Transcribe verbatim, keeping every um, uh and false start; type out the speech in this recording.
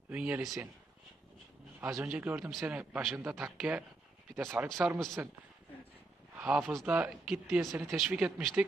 Ünyelisin. Az önce gördüm seni başında takke, bir de sarık sarmışsın. Hafızda git diye seni teşvik etmiştik.